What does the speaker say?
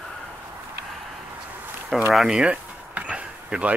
Coming around the unit, your light.